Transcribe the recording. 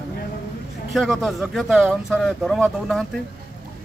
ଶିକ୍ଷାଗତ ଯୋଗ୍ୟତା ଅନୁସାରେ ଦରମା ଦେଉନାହାନ୍ତି।